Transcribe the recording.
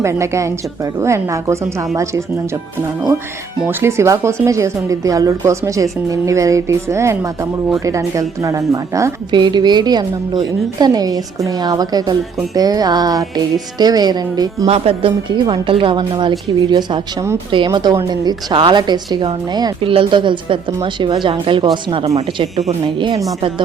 బెండకాయ అని చెప్పాడు. అండ్ నా కోసం సాంబార్ చేసిందని చెప్తున్నాను. మోస్ట్లీ శివ కోసమే చేసి ఉండిద్ది, అల్లుడి కోసమే చేసింది ఇన్ని వెరైటీస్. అండ్ మా తమ్ముడు ఓటేయడానికి వెళ్తున్నాడు అనమాట. వేడి వేడి అన్నంలో ఇంత నెయ్యి వేసుకుని ఆవకాయ కలుపుకుంటే ఆ టేస్టే వేరండి. మా పెద్దమ్మకి వంటలు రావన్న వాళ్ళకి వీడియో సాక్ష్యం. ప్రేమతో వండింది, చాలా టేస్టీగా ఉన్నాయి. పిల్లలతో కలిసి పెద్దమ్మ శివ జాంకాయలు కోస్తున్నారు అనమాట, చెట్టుకున్నాయి. అండ్ మా పెద్ద